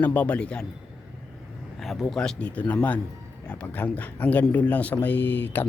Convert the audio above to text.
Ang babalikan. Bukas dito naman. Pag hanggang doon lang sa may kanto.